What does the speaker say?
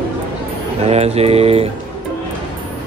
Ayan si.